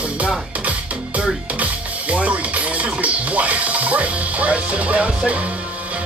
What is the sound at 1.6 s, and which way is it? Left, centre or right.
Music, right.